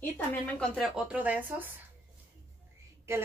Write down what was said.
Y también me encontré otro de esos que